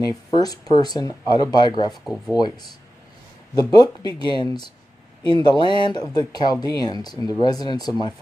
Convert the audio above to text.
A first-person autobiographical voice. The book begins, "In the land of the Chaldeans, in the residence of my